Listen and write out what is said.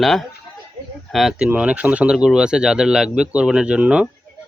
না? হ্যাঁ, 3 মণ। অনেক সুন্দর সুন্দর গরু আছে, যাদের লাগবে কোরবানির জন্য।